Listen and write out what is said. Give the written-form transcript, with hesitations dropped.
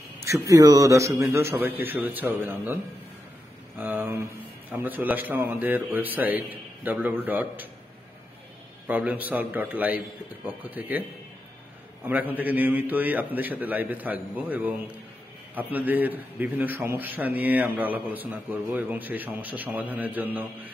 সুপ্রিয় দর্শকবৃন্দ, সবাইকে শুভেচ্ছা অভিনন্দন। আমরা চলে আসলাম আমাদের ওয়েবসাইট www.problemsolve.live এর পক্ষ থেকে। আমরা এখন থেকে নিয়মিতই আপনাদের সাথে লাইভে থাকব এবং আপনাদের বিভিন্ন সমস্যা নিয়ে আমরা আলাপ আলোচনা করব এবং সেই সমস্যা সমাধানের জন্য